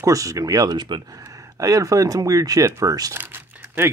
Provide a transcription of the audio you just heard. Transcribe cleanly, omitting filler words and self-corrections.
Of course, there's going to be others, but I got to find some weird shit first. There you